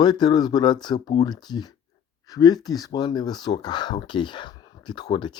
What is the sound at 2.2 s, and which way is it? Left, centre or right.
Speech, centre.